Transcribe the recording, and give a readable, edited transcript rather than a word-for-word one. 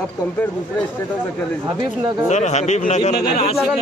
आप कंपेयर दूसरे स्टेटों से कर लीजिए। हबीबनगर। सर, हबीबनगर।